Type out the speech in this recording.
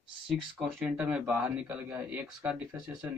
6 constant में बाहर निकल गया, x का डिफ्रेंशिएशन।